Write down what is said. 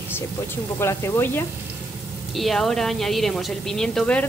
Se poche un poco la cebolla y ahora añadiremos el pimiento verde.